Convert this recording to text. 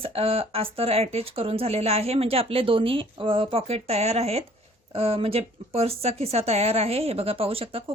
अस्तर अटॅच करून झालेला आहे. म्हणजे आपले दोन्ही पॉकेट तयार आहेत, म्हणजे पर्सचा खिसा तयार आहे. हे बघा, पाहू शकता, खूप.